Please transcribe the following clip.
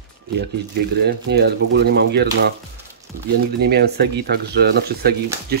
I jakieś dwie gry. Nie, ja w ogóle nie mam gier na... Ja nigdy nie miałem Segi, także... Znaczy Segi, gdzieś.